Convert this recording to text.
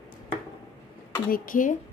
देखिए।